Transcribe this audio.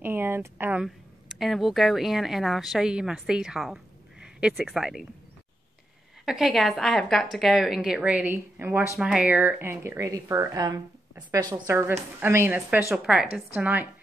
And we'll go in and I'll show you my seed haul. It's exciting. Okay, guys, I have got to go and get ready and wash my hair and get ready for a special service. I mean, a special practice tonight.